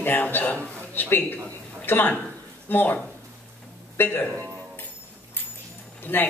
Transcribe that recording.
Down, son. Speak. Come on. More. Bigger. Next.